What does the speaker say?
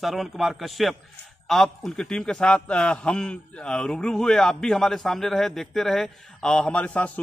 श्रवण कुमार कश्यप, आप उनकी टीम के साथ हम रूबरू हुए, आप भी हमारे सामने रहे, देखते रहे हमारे साथ।